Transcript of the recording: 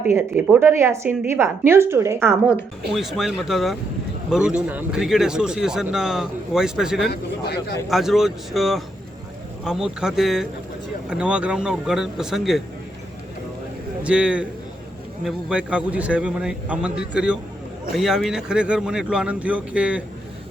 આપી હતી. રિપોર્ટર યાસીન દીવાન, news today, Amod. હું ઇસ્માઇલ મતાદાર, ભરૂચ ક્રિકેટ એસોસિએશનના વાઇસ પ્રેસિડેન્ટ. આજરોજ આમોદ ખાતે આ નવા ગ્રાઉન્ડના ઉદ્ઘાટન પ્રસંગે જે મહેબૂબભાઈ કાકુજી સાહેબે મને આમંત્રિત કર્યો, અહીંયા આવીને ખરેખર મને એટલો આનંદ થયો કે.